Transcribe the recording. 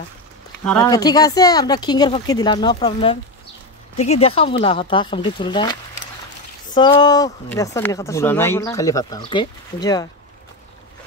ওকে, ঠিক আছে, আমরা কিং এর পক্ষে দিলাম, নো প্রবলেম। দেখি দেখাও মূলা পাতা, কেমন তুলরা। সো, দেখছেন নি কত সুন্দর মূলা নাই, মূলা। খালি পাতা, ওকে? জি।